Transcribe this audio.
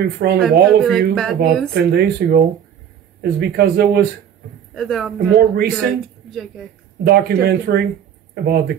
In front of all of you about 10 days ago is because there was a more recent documentary about the